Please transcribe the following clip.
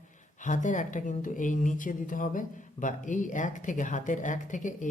হাতের একটা কিন্তু এই নিচে দিতে হবে, বা এই এক থেকে, হাতের এক থেকে।